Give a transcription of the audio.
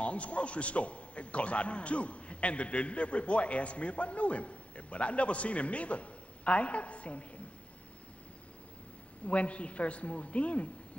Grocery store, because I do too. And the delivery boy asked me if I knew him, but I never seen him neither. I have seen him. When he first moved in,